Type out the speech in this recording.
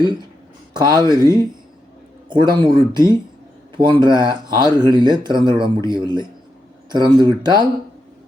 காவிரி, குடமுருட்டி போன்ற ஆறுகளிலே திறந்துவிட முடியவில்லை. திறந்துவிட்டால்.